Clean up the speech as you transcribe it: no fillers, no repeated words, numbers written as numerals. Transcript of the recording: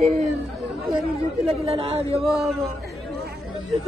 جبت لك الالعاب يا بابا.